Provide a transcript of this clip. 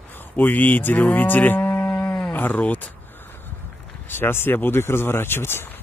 Увидели, увидели. Орут. Сейчас я буду их разворачивать.